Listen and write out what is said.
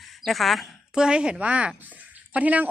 นะคะ เพื่อให้เห็นว่า พระที่นั่ง